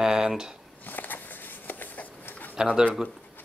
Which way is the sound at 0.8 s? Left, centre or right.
Left.